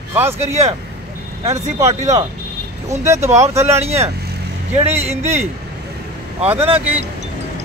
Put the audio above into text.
खास करियै NC party दा, कि उं'दे दबाव थल्लै आनियै जेह्ड़ी इं'दी आखदे ना कि।